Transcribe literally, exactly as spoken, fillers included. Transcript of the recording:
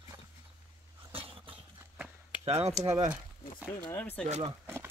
شهرام چه خبر؟ سلام.